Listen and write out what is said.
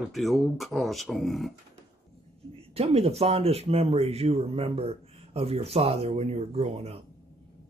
The old Koss home. Tell me the fondest memories you remember of your father when you were growing up.